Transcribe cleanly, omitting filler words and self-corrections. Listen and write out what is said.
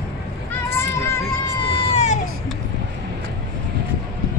Possible.